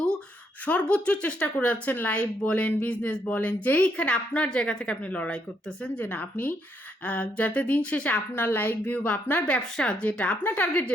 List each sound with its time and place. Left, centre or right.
0.6 s a woman's voice: centre
8.3 s a woman's voice: left